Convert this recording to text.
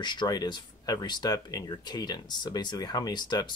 Stride is every step in your cadence. So basically how many steps